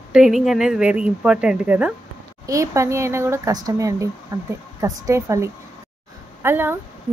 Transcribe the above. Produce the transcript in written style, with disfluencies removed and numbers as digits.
Training అనేది very important కదా. ఏ పని అయినా కూడా కష్టమే అండి, అంతే, కష్టే ఫలి. అలా.